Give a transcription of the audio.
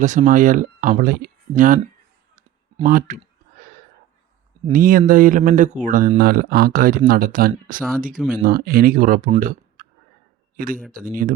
തടസ്സമായാൽ അവളെ ഞാൻ മാറ്റും. നീ എന്തായാലും എന്റെ കൂടെ നിന്നാൽ ആ കാര്യം നടത്താൻ സാധിക്കുമെന്ന് എനിക്ക് ഉറപ്പുണ്ട്. ഇത് കേട്ടതിനെ.